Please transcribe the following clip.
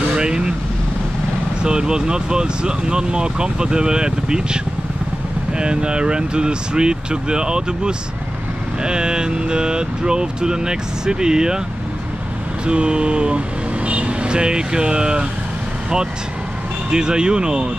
Rain, so it was not more comfortable at the beach, and I ran to the street, took the autobus and drove to the next city here to take a hot desayuno.